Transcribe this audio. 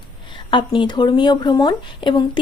আপনি ধর্মীয় ভ্রমণ এবং